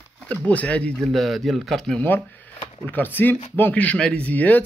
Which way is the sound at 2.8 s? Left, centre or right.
Left.